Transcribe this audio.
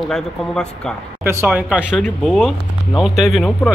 Lugar e ver como vai ficar. Pessoal, encaixou de boa, não teve nenhum problema.